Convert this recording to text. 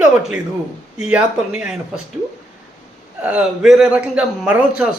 అవ్వట్లేదు. ఈ యాత్రని ఆయన ఫస్ట్ వేరే రకంగా మరల్చాల్సి.